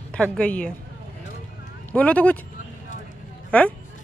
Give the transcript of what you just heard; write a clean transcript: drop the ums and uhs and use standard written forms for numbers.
थक गई है। बोलो तो कुछ। हैं?